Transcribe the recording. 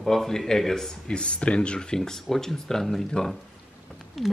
Вафли Эггс из Stranger Things. Очень странные дела.